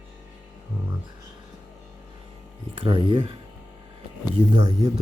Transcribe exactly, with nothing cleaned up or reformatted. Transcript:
От. Ікра є, їда є.